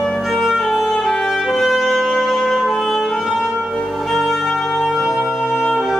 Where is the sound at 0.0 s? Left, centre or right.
Centre.